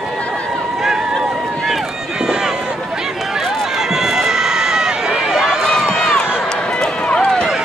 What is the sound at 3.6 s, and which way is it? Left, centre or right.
Run, centre.